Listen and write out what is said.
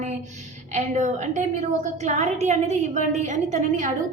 And అంటే మీరు ఒక క్లారిటీ అనేది ఇవ్వండి అని తనని అడుగుతున్నారు.